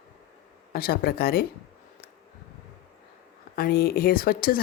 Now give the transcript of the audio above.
अशा प्रकारे. आणि हे स्वच्छ.